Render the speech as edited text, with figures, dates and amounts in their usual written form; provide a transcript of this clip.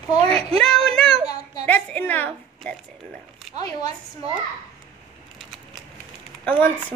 Pour it No, no. without that That's enough. That's enough. Oh, you want smoke? I want.